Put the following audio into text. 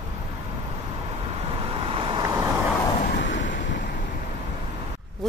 Vous